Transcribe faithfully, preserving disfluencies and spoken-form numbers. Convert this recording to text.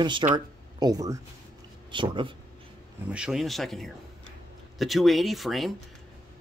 Going to start over, sort of. I'm going to show you in a second here. The two eighty frame.